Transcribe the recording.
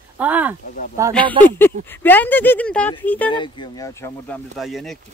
Aa, pazardan. Ben de dedim daha fidanı. Nereye ekiyorum ya, çamurdan biz daha yeni ektik.